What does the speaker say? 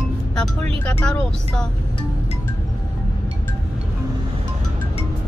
나폴리가 따로 없어.